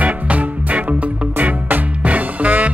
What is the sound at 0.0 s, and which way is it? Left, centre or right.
Music, right.